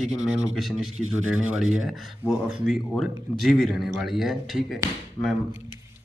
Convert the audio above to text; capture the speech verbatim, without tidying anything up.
की main location इसकी जो रहने वाली है वो एफ वी और जी वी रहने वाली है, ठीक है। मैं।